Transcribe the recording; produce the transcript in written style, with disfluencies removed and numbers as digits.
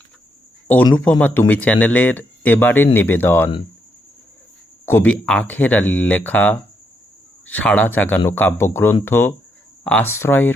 অনুপমা তুমি চ্যানেলের এবারের নিবেদন কবি আখের আলীর লেখা সাড়া জাগানো কাব্যগ্রন্থ আশ্রয়ের।